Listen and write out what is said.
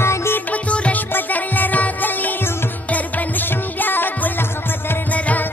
په توره شپه درله راغلی یم، در به نشم بیا ګله خفه درنه.